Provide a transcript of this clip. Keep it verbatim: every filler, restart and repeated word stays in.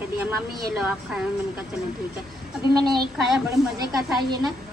दिया, मम्मी ये लो आप खाएं। मैंने कहा चलो ठीक है। अभी मैंने एक खाया, बड़े मज़े का था ये ना।